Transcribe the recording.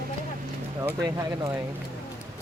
เดี๋ยว say hi กันหน่อย